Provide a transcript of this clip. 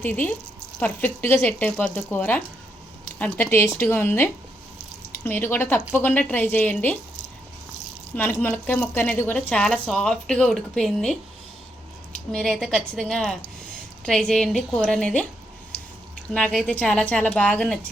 ఇది పర్ఫెక్ట్గా సెట్ అయిపోద్ది కూర, అంత టేస్ట్గా ఉంది. మీరు కూడా తప్పకుండా ట్రై చేయండి. మనకు ములక్కాయ ముక్క అనేది కూడా చాలా సాఫ్ట్గా ఉడికిపోయింది. మీరైతే ఖచ్చితంగా ట్రై చేయండి కూర అనేది. నాకైతే చాలా చాలా బాగా నచ్చింది.